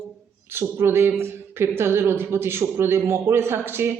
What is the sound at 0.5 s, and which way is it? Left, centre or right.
Speech, right.